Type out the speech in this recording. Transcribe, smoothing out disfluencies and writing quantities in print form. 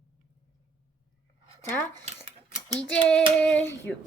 자, 이제